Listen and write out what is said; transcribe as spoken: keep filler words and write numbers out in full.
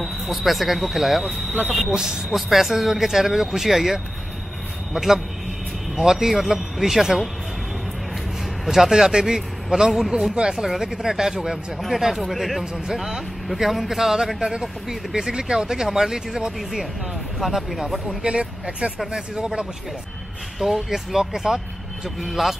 उस पैसे का इनको खिलाया, और प्लस उस उस पैसे से जो उनके चेहरे पे जो खुशी आई है, मतलब बहुत ही मतलब प्रीशियस है वो। और जाते जाते भी मतलब उनको उनको ऐसा लग रहा था कितने अटैच हो गए हमसे, हम भी अटैच हो गए थे एकदम से उनसे, क्योंकि हम उनके साथ आधा घंटा थे। तो कभी बेसिकली क्या होता है कि हमारे लिए चीज़ें बहुत ईजी हैं खाना पीना, बट उनके लिए एक्सेस करना इस चीज़ों को बड़ा मुश्किल है। तो इस ब्लॉग के साथ जो लास्ट।